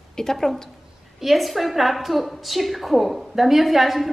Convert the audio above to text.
E tá pronto. E esse foi o prato típico da minha viagem pro